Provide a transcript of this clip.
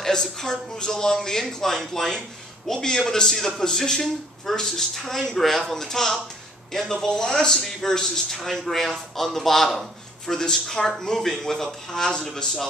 As the cart moves along the inclined plane, we'll be able to see the position versus time graph on the top and the velocity versus time graph on the bottom for this cart moving with a positive acceleration.